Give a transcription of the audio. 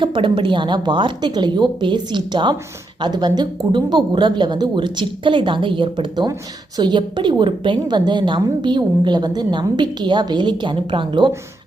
படும்படியான வார்த்தைகளையோ பேசிட்டா அது வந்து குடும்ப உறவில் வந்து ஒரு சிக்கலை தாங்க ஏற்படுத்தும். ஸோ எப்படி ஒரு பெண் வந்து நம்பி உங்களை வந்து நம்பிக்கையாக வேலைக்கு அனுப்புகிறாங்களோ,